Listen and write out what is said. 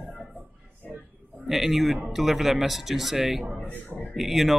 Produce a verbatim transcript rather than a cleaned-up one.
And you would deliver that message and say, you know,